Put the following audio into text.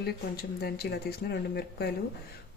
కొంచెం దంచి ఇలా తీసుకుని 2 మిరపకాయలు.